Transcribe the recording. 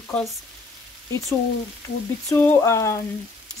Because it will be too.